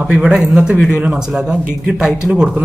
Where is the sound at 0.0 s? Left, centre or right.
Centre.